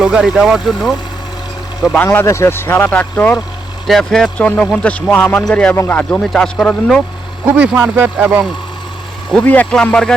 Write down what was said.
গাড়ি দেওয়ার জন্য। তো বাংলাদেশের সেরা ট্রাক্টর ট্যাফের 5450 মহামান গাড়ি এবং জমি চাষ করার জন্য খুবই পারফেক্ট এবং খুবই এক নাম্বার গাড়ি।